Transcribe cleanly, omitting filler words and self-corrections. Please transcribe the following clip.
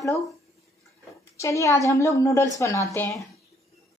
लोग। चलिए आज हम लोग नूडल्स बनाते हैं।